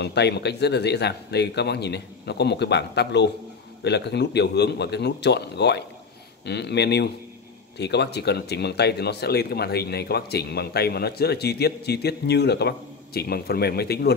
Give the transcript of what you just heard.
Bằng tay một cách rất là dễ dàng. Đây các bác nhìn này, nó có một cái bảng tableau. Đây là các nút điều hướng và các nút chọn gọi, menu. Thì các bác chỉ cần chỉnh bằng tay thì nó sẽ lên cái màn hình này, các bác chỉnh bằng tay mà nó rất là chi tiết, chi tiết như là các bác chỉnh bằng phần mềm máy tính luôn.